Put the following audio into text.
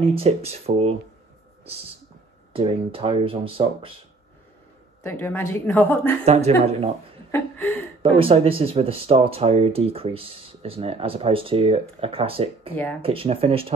Any tips for doing toes on socks? Don't do a magic knot. Don't do a magic knot. But also this is with a star toe decrease, isn't it? As opposed to a classic Kitchener finish toe.